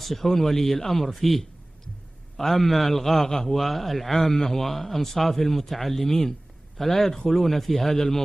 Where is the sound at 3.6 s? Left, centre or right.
Centre.